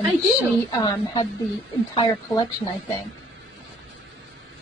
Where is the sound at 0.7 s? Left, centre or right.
Centre.